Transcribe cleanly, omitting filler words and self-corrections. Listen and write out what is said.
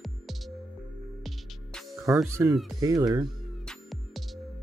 Carson Taylor.